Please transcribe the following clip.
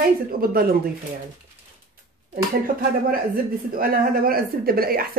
صدقوا بتضل نظيفة يعني. نحن نحط هذا ورق الزبدة، صدقوا أنا هذا ورق الزبدة بلاقيه أحسن.